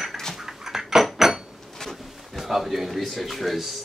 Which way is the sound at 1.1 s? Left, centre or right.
Centre.